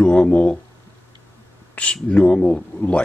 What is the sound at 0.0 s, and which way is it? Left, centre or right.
Speech, centre.